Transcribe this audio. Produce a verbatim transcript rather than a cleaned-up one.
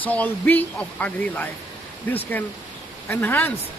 Sol B of AgriLife. This can enhance.